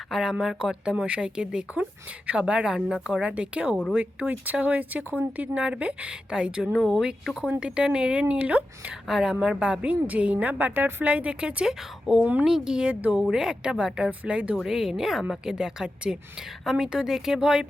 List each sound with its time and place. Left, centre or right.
0.1 s speech: centre
6.7 s speech: centre
7.6 s speech: centre
9.0 s speech: centre
9.8 s speech: right
10.3 s speech: right
11.0 s speech: right
12.2 s speech: right
12.5 s speech: centre
12.9 s speech: right
13.3 s speech: centre
14.5 s speech: centre